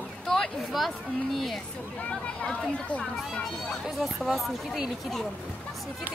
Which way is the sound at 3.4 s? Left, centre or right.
Centre.